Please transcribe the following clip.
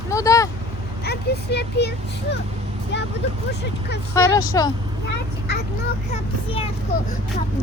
Ну да. А після піцу я буду кушать конфетку. Хорошо. Дать одну конфетку.